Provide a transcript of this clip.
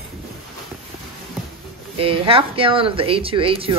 A half gallon of the A2A2